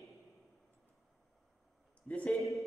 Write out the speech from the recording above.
जैसे।